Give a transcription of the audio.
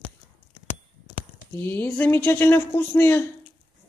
И замечательно вкусные.